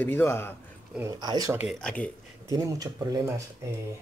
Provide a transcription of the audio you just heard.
Debido a eso, a que tiene muchos problemas.